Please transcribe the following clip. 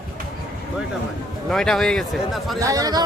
9টা হয়ে গেছে।